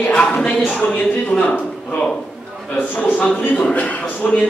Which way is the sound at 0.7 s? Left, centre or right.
Left.